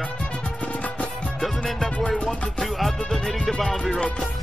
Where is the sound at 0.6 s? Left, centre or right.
Left.